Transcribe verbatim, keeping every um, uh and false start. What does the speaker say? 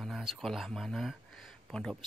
Mana, sekolah mana, pondok.